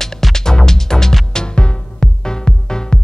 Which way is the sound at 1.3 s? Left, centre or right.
Left.